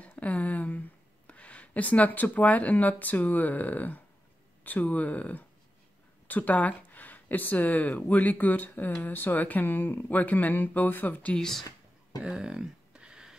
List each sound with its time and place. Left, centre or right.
0.2 s speech: left
11.3 s speech: centre
12.2 s a sound: centre